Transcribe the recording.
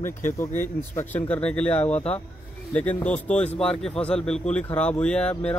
अपने खेतों के इंस्पेक्शन करने के लिए आया हुआ था, लेकिन दोस्तों इस बार की फसल बिल्कुल ही ख़राब हुई है। मेरा।